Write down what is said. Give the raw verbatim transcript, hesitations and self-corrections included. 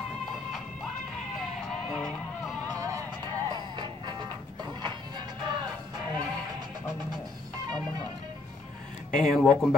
Omaha. Omaha. And welcome back.